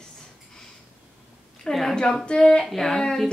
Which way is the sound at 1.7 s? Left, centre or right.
Centre.